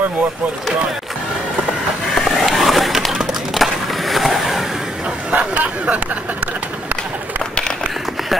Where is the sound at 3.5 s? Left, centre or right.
Centre.